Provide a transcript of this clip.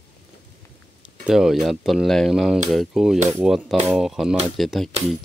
Tej zaum yav tuam lees no nkawd kuj yuav ua tau qhov no ces tag kis.